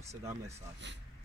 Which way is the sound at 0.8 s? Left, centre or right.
Right.